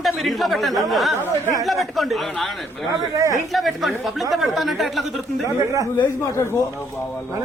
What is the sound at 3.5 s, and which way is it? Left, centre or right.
Speech, centre.